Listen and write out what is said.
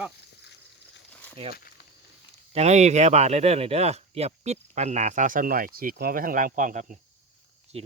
นี่ครับ ยังไม่มีแผลบาดเลยเด้อนี่เด้อเรียบปิดปันหนาสาวสันหน่อยฉีกหัวไปข้างล่างพร้อมครับนี่ ฉีก